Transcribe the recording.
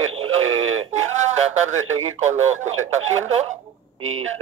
Es tratar de seguir con lo que se está haciendo y